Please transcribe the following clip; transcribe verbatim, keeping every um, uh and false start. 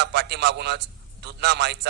पाठीमागूनच दुधना माईचा.